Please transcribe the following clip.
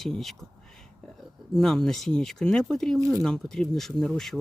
Насіннячко. Нам насіннячко не потрібно, нам потрібно, щоб нарощував.